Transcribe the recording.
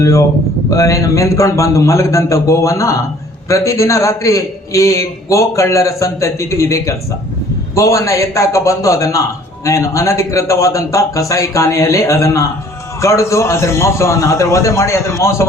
ಏನು ಮೆಂದ್ಕೊಂಡು ಬಂದು ಮಲಗದಂತ ಗೋವನ್ನ ಪ್ರತಿದಿನ ರಾತ್ರಿ ಈ ಗೋ ಕಳ್ಳರ ಸಂತತಿದು ಇದೇ ಕೆಲಸ. ಗೋವನ್ನ ಎತ್ತಾಕ ಬಂದು ಅದನ್ನ ಏನು ಅನಧಿಕೃತವಾದಂತ ಕಸಾಯಿಖಾನೆಯಲ್ಲಿ ಅದನ್ನ ಕಡಿದು ಅದರ ಮಾಂಸವನ್ನು ಅದರ ವಧೆ ಮಾಡಿ ಅದರ ಮಾಂಸವನ್ನು.